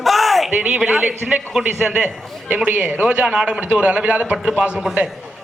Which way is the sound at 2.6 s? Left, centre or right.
Right.